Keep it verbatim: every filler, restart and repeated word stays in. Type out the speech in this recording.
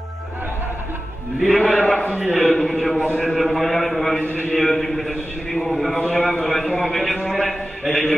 Les voilà partis donc pour cette première épreuve, il s'agit du prix de la société course nationale sur la distance de quatre cents mètres avec.